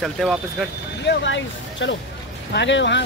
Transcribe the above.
चलते वापस घर। ये गाइस चलो आगे वहाँ।